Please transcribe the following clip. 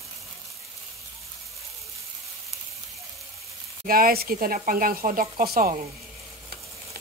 Guys, kita nak panggang hotdog kosong.